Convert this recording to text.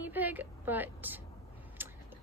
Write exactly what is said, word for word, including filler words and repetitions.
Pig, but